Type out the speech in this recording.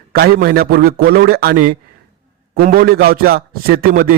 काही महिन्यापूर्वी कोलवडे आणि कुंभवली गावच्या शेतीमध्ये.